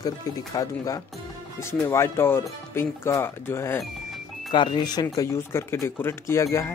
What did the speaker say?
करके दिखा दूंगा। इसमें वाइट और पिंक का जो है कार्नेशन का यूज़ करके डेकोरेट किया गया है।